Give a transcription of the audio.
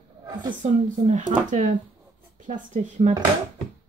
Das ist so eine harte Plastikmatte.